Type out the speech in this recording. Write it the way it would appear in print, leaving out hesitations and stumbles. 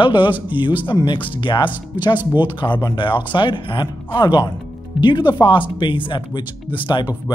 Welders use a mixed gas which has both carbon dioxide and argon. Due to the fast pace at which this type of